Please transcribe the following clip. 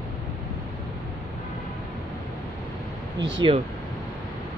伊葉。